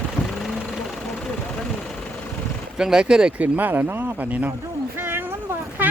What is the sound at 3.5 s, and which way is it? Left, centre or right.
Speech, right.